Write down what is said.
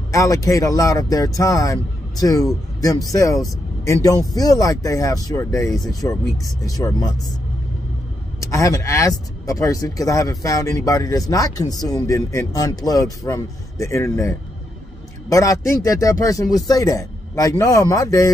Allocate a lot of their time to themselves and don't feel like they have short days and short weeks and short months. I haven't asked a person because I haven't found anybody that's not consumed and unplugged from the internet. But I think that that person would say that. Like, no, my days